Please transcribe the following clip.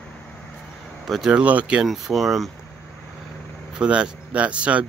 But they're looking for him, for that sub.